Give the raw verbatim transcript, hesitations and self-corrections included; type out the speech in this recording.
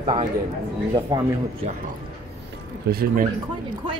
大一点，我们的画面会比较好。可是没。快点，快点，快。